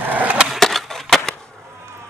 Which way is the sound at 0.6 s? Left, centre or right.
Centre.